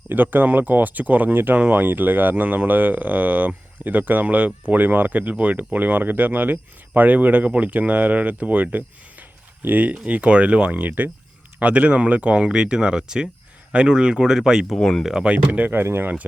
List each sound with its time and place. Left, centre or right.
0.1 s speech: right; by 14.8 s centre
14.8 s speech: centre
15.0 s speech: centre
15.8 s speech: right